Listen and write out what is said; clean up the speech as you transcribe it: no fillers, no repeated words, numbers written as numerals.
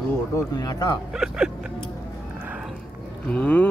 Tuh ternyata.